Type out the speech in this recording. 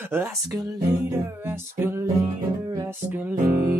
Escalator, escalator, escalator.